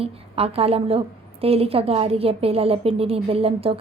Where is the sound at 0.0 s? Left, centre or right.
Right.